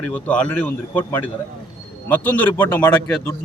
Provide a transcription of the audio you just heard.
ಇವತ್ತು ಆಲ್ರೆಡಿ ಒಂದು ರಿಪೋರ್ಟ್ ಮಾಡಿದ್ದಾರೆ. ಮತ್ತೊಂದು ರಿಪೋರ್ಟ್ನ ಮಾಡೋಕ್ಕೆ ದುಡ್ಡು.